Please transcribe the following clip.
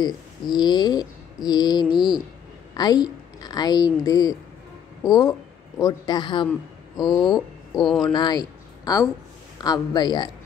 ஏ ஏணி, ஐ ஐந்து, ஓ ஒட்டகம், ஓ ஓநாய், ஔ ஔவையார்.